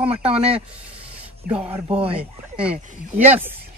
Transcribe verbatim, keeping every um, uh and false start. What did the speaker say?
একটা মানে ডর ভয়। হ্যাঁ, ইয়েস।